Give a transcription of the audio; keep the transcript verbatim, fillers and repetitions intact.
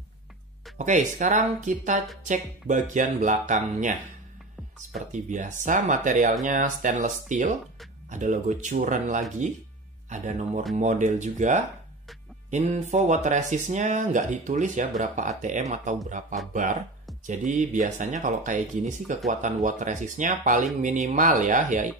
Oke, sekarang kita cek bagian belakangnya. Seperti biasa, materialnya stainless steel, ada logo Curren lagi, ada nomor model juga. Info water resistnya nggak ditulis ya berapa A T M atau berapa bar. Jadi biasanya kalau kayak gini sih kekuatan water resistnya paling minimal ya, yaitu